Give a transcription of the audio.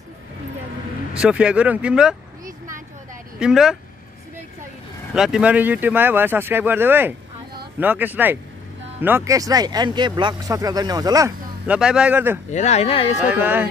Sophia Gurung. तिम्रो? तिम्रो? ल तिमीहरू युट्युबमा आयो भएर सब्सक्राइब गरिदेऊ है। नकेश Rai, नकेश Rai NK vlog search गर्दा पनि आउँछ। ल ल बाई बाई गरिदेऊ। हेर होइन यसको।